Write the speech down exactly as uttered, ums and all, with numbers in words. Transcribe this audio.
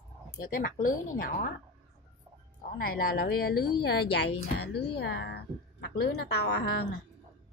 Rồi cái mặt lưới nó nhỏ. Còn này là loại lưới dày nè, lưới mặt lưới nó to hơn nè.